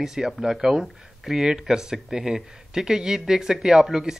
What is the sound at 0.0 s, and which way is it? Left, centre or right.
Speech, centre.